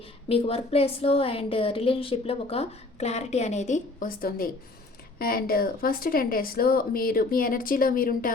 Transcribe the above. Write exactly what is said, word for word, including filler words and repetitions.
మీకు వర్క్ ప్లేస్లో అండ్ రిలేషన్షిప్లో ఒక క్లారిటీ అనేది వస్తుంది. And first ten డేస్లో మీరు మీ ఎనర్జీలో మీరు ఉంటారు.